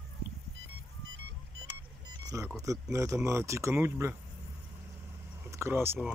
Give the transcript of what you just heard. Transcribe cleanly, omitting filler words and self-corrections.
Так, вот это, на этом надо тикануть, бля. От красного.